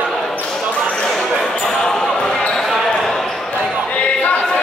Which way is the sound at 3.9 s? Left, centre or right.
Left.